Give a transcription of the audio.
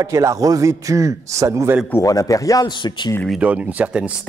Qu'elle a revêtu sa nouvelle couronne impériale, ce qui lui donne une certaine